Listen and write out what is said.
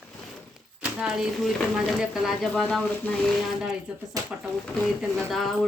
डाळी जुळी तर माझ्या लेकाला अजिबात आवडत नाही. डाळीचा तर सपाटा उठतोय, त्यांना डाळ आवडत.